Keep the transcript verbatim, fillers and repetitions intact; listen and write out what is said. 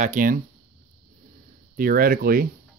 Back in. Theoretically,